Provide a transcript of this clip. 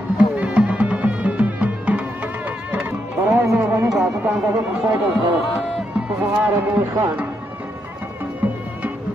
برائے مہربانی باقی کان کا سائیکل کو اظہار علی خان۔